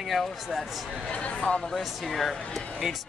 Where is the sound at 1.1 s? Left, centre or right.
Left.